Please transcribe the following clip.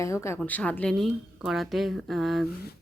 যাই হোক, এখন সাঁতলে নিই কড়াতে।